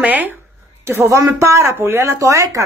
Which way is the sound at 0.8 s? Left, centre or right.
Right.